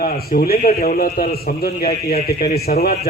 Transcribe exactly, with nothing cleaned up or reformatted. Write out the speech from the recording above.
शिवलिंग ठेवलं तर समजून घ्या की या ठिकाणी सर्वात.